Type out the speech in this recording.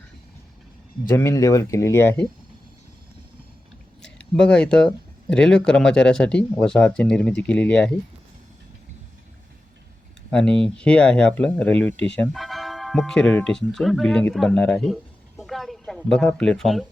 जमीन लेवल केलेली आहे. बघा, इथं रेल्वे कर्मचाऱ्यासाठी वसाहतची निर्मिती केलेली आहे. आणि हे आहे आपलं रेल्वे स्टेशन, मुख्य रेल्वे स्टेशनचं बिल्डिंग इथं बनणार आहे. बघा, प्लॅटफॉर्म.